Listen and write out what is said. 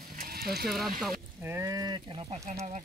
El quebranta. Que no pasa nada.